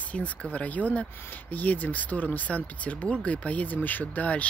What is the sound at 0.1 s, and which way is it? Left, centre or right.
Speech, left.